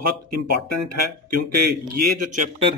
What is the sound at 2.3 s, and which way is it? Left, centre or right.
Speech, right.